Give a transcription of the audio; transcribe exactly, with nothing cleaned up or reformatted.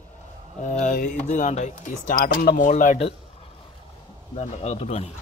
ഇത് കണ്ട ഈ സ്റ്റാർട്ടറിന്റെ മുകളിലായിട്ട് ഇതാണ്ട് അകത്തോട്ട് കാണിക്കും.